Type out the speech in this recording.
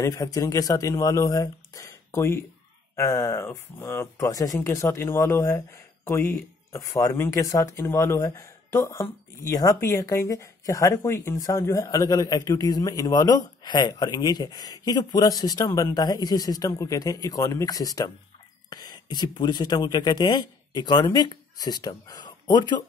Manufacturing के साथ involve है, कोई प्रोसेसिंग के साथ इन्वॉल्व है, कोई फार्मिंग के साथ इन्वॉल्व है। तो हम यहाँ पे यह कहेंगे कि हर कोई इंसान जो है अलग अलग एक्टिविटीज में इन्वॉल्व है और एंगेज है। ये जो पूरा सिस्टम बनता है, इसी सिस्टम को कहते हैं इकोनॉमिक सिस्टम। इसी पूरे सिस्टम को क्या कहते हैं? Economic system. और जो